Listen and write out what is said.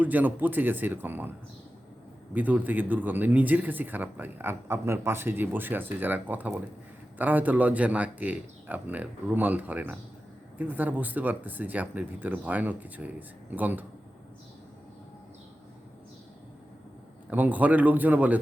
যেন পচে গেছে এরকম মনে হয়, ভিতর থেকে দুর্গন্ধ, নিজের কাছে খারাপ লাগে। আর আপনার পাশে যে বসে আছে, যারা কথা বলে, তারা হয়তো লজ্জা নাকে আপনার রুমাল ধরে না, কিন্তু তারা বুঝতে পারতেছে যে আপনার ভিতরে ভয়ানক কিছু হয়ে গেছে, গন্ধ। এবং ঘরের লোকজন বলে,